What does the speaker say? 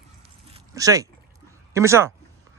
Shake. Give me some.